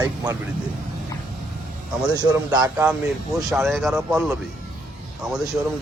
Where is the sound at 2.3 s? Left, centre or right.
Centre.